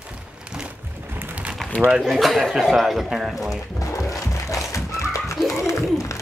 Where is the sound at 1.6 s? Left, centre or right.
Centre.